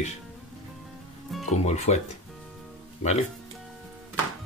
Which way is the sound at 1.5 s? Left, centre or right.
Left.